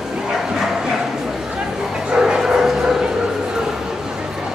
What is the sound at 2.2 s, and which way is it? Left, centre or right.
Bow-wow, centre.